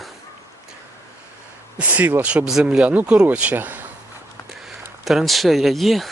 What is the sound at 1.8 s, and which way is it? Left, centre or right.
Speech, centre.